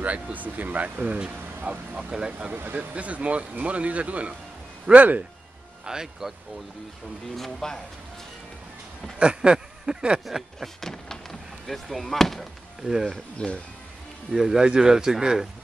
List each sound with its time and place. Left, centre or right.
0.0 s speech: right
2.0 s speech: centre
2.5 s speech: right
5.9 s speech: centre
7.3 s speech: centre
9.2 s speech: right
10.6 s speech: centre
12.8 s speech: centre
13.4 s speech: left
14.3 s speech: centre